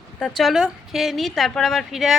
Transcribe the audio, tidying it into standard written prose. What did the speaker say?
তা চলো খেয়ে নিই, তারপর আবার ফিরে।